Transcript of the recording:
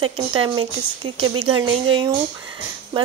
Second time मैं किसी के भी घर नहीं गई हूँ।